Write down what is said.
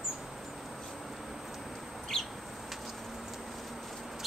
(no speech)